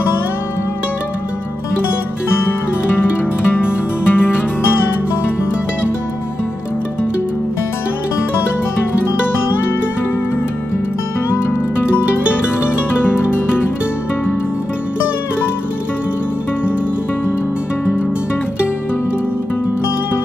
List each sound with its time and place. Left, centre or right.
3.5 s music: left